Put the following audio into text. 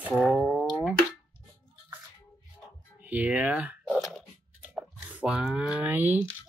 4 here, 5.